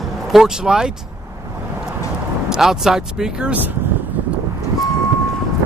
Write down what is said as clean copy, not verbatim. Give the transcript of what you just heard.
Porch light, outside speakers.